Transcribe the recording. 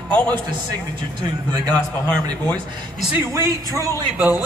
Almost a signature tune for the Gospel Harmony Boys. You see, we truly believe.